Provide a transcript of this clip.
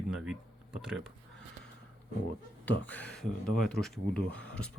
Від потреб. От, так, давай трошки буду розповідати.